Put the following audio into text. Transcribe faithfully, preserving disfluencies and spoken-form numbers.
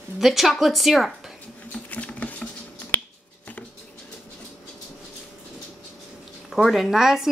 The chocolate syrup. Pour it in nice and